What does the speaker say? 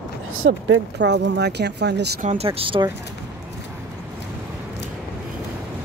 It's a big problem I can't find this contact store.